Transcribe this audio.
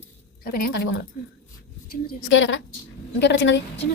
సరిపోయినాయి కానీ బొమ్మలు. స్కేల్ ఎక్కడ? ఇంకెక్కడ చిన్నది?